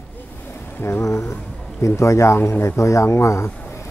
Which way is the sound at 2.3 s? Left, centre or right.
Left.